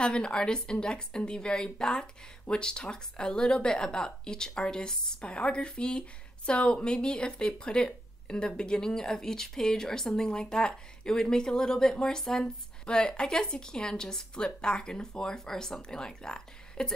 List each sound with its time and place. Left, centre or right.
0.0 s a woman's voice: left